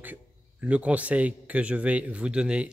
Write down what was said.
Le conseil que je vais vous donner